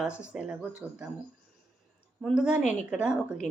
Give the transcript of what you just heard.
Process ఎలాగో చూద్దాము. ముందుగా నేను ఇక్కడ ఒక గిన్నె.